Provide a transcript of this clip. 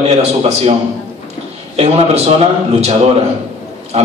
Era su pasión. Es una persona luchadora.